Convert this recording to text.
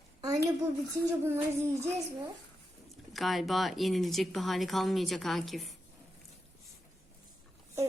Anne, bu bitince bunları yiyeceğiz mi? Galiba yenilecek bir hali kalmayacak Akif.